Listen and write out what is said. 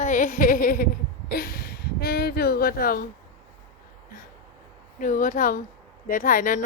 ย เอ้ยดูก็ทำ ดูก็ทำ เดี๋ยวถ่ายแนวน